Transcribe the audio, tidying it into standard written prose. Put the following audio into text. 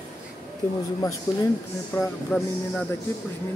Temos o masculino para a meninada aqui, para os meninos.